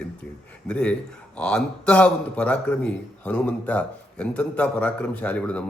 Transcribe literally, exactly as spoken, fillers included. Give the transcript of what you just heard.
ಅಂತೇಳಿ. ಅಂದರೆ ಅಂತಹ ಒಂದು ಪರಾಕ್ರಮಿ ಹನುಮಂತ. ಎಂತೆಂಥ ಪರಾಕ್ರಮಶಾಲಿಗಳು ನಮ್ಮ.